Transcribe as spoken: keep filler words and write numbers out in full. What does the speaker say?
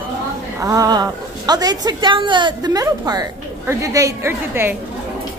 Oh, oh, they took down the, the middle part. Or did they, or did they?